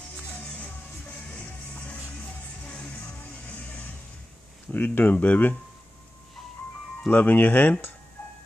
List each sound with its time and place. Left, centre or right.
1.3 s music: left
4.7 s speech: left
7.1 s speech: left
8.2 s music: left